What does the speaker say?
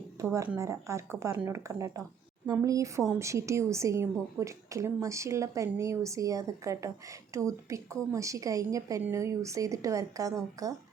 Tip പറഞ്ഞുതരാം, ആർക്കും പറഞ്ഞു കൊടുക്കണ്ട കേട്ടോ. നമ്മൾ ഈ form sheet use ചെയ്യുമ്പോൾ ഒരിക്കലും മഷിയുള്ള പെന്ന് യൂസ് ചെയ്യാതെ കേട്ടോ. ടൂത്ത് പിക്കോ മഷി കഴിഞ്ഞ പെന്നോ യൂസ് ചെയ്തിട്ട് വരക്കാൻ നോക്കുക.